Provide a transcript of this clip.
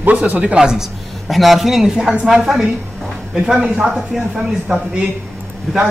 بص يا صديقي العزيز، إحنا عارفين ان في حاجة اسمها ال family. ال family سعادتك فيها ال families بتاعت الايه؟ بتاعت.